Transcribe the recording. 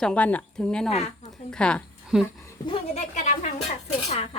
2 วันอะถึงแน่นอน ขอบคุณ ค่ะ หนูจะได้กระดำหังสักเสื้อผ้าค่ะ